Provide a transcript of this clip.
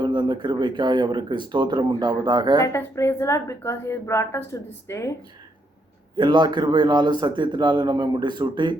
அந்த கிருபைக்காய் அவருக்கு ஸ்தோத்திரம் உண்டாவதாக. Let us praise the Lord because He has brought us to this day. எல்லா கிருபையினாலும் சத்தியத்தினாலும் நம்மை முடிசூட்டி.